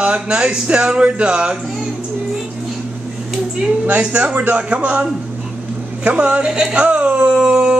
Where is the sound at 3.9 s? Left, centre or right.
Right.